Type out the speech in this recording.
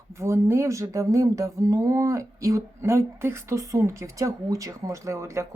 Вони вже давним-давно, і от навіть тих стосунків, тягучих, можливо, для